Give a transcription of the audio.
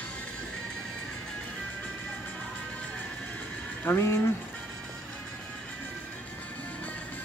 I mean,